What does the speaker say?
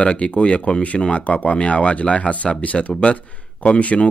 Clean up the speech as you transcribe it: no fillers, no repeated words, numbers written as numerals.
በረቂቁ የኮሚሽኑ ማቋቋሚያ አዋጅ ላይ ሀሳብ ቢሰጡበት ኮሚሽኑ